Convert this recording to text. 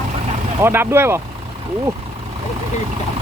อ๋อ ดับด้วยบ่ โอ้